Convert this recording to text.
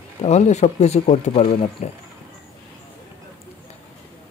তাহলে সব কিছু করতে পারবেন আপনি।